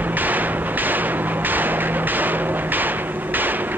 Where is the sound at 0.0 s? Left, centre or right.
Right.